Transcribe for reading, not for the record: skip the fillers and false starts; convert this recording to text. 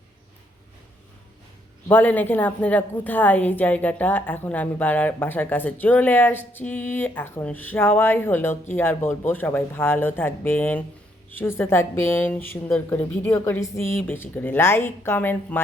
বলেন এখানে আপনারা কোথায় এই জায়গাটা? এখন আমি বাসার কাছে চলে আসছি। এখন সবাই হলো কি আর বলবো, সবাই ভালো থাকবেন, সুস্থ থাকবেন। সুন্দর করে ভিডিও করেছি, বেশি করে লাইক কমেন্ট।